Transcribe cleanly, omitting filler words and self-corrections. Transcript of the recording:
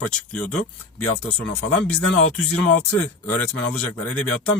Açıklıyordu bir hafta sonra falan. Bizden 626 öğretmen alacaklar edebiyattan.